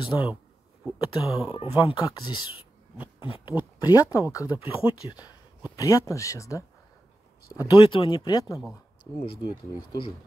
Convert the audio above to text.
Знаю, это вам как здесь? Вот приятно вы, когда приходите? Вот приятно же сейчас, да? А до этого неприятно было? Ну, мы же до этого их тоже.